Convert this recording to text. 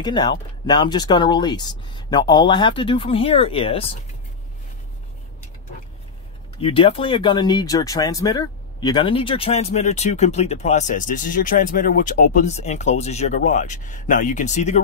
Now I'm just going to release. Now all I have to do from here is, you definitely are going to need your transmitter. You're going to need your transmitter to complete the process. This is your transmitter, which opens and closes your garage. Now you can see the